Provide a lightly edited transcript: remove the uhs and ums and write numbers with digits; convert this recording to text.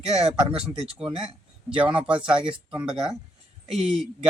Permission తెచ్చుకొని జీవనోపాధి సాగిస్తుండగా ఈ.